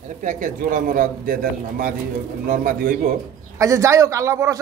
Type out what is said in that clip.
এটা প্যাকেজ জোড়া মোড়া দিয়ে দেন, মাদি নরমাদি হইব। আচ্ছা যাই হোক, আল্লাহ ভরসা।